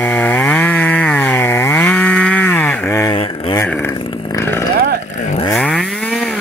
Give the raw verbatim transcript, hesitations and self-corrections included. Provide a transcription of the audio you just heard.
That.